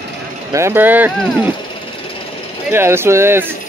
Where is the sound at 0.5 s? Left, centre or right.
Centre.